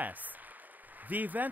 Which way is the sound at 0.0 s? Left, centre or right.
Right.